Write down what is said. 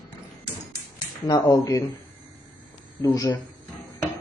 Na ogień duży.